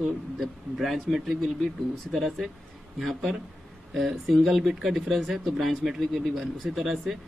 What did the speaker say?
तो the branch metric will be 2। उसी तरह से यहाँ पर सिंगल बिट का डिफरेंस है तो branch metric will be 1। उसी तरह से।